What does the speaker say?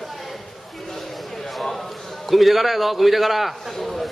組手からやぞ、組手から。